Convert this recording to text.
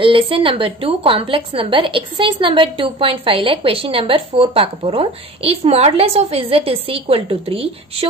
Lesson number 2, complex number, exercise number 2.5 ல question number 4 பார்க்க போறோம். If modulus of z is equal to 3, show